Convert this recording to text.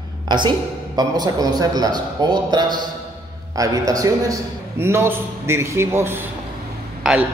Así, vamos a conocer las otras habitaciones. Nos dirigimos al